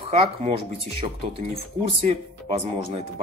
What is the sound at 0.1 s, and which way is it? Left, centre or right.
Speech, centre.